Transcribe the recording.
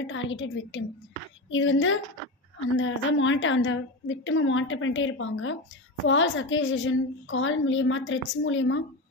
Targeted victim. இது வந்து அந்த அதை மானிட்டர், அந்த விக்டிமை மானிட்டர் பண்ணிட்டே இருப்பாங்க. ஃபால்ஸ் அக்யூசேஷன், கால் மூலியமாக, த்ரெட்ஸ் மூலியமாக.